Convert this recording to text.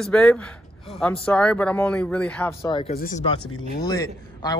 Babe, I'm sorry, but I'm only really half sorry because this is about to be lit. All right.